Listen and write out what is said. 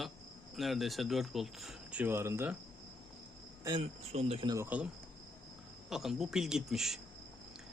Neredeyse 4 volt civarında. En sondakine bakalım. Bakın, bu pil gitmiş.